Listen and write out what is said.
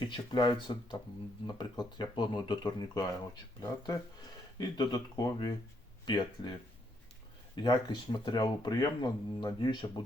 Чіпляються, там, наприклад, я планую до турніка його чіпляти, і додаткові петлі. Якість матеріалу приємна, надіюся, буде.